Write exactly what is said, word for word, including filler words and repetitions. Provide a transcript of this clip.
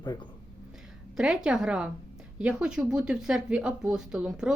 Пекло. Третя гра. Я хочу бути в церкві апостолом,